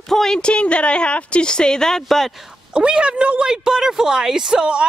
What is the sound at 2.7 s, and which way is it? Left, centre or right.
Speech, right.